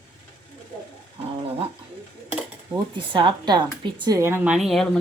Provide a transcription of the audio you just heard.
அவ்வளோதான். ஊற்றி சாப்பிட்டா பிச்சு. எனக்கு மணி 7 மணி.